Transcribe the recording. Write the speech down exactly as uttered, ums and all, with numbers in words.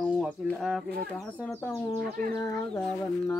وفي الآخرة حسنة وقنا عذاب النار.